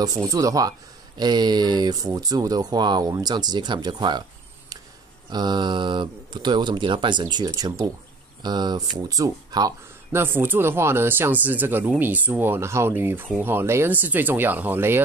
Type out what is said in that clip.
辅助的话，我们这样直接看比较快哦。不对，我怎么点到半神去了？全部，辅助好。那辅助的话呢，像是这个卢米苏哦，然后女仆哈，雷恩是最重要的哈，雷恩。